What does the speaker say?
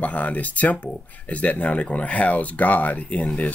Behind this temple is that now they're going to house God in this.